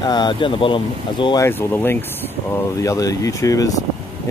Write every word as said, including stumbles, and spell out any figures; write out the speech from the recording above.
Uh, down the bottom, as always, all the links of the other YouTubers.